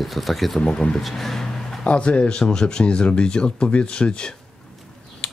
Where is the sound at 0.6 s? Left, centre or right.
Centre.